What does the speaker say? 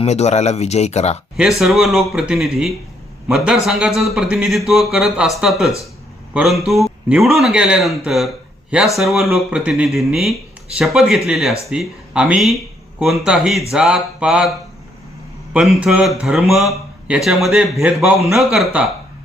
उमेदवाराला विजयी करा. हे सर्व लोकप्रतिनिधी मतदारसंघाचं प्रतिनिधित्व करत असतातच, परंतु निवडून गेल्यानंतर ह्या सर्व लोकप्रतिनिधींनी शपथ घेतलेली असती, आम्ही कोणताही जात पात, पंथ, धर्म याच्यामध्ये भेदभाव न करता.